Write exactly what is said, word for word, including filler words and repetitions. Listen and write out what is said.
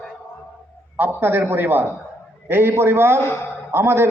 আপনাদের পরিবার, এই পরিবার আমাদের।